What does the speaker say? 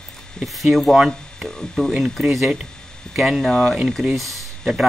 If you want to increase it, you can increase the